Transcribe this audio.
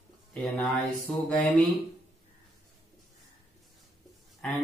Anisogamy. And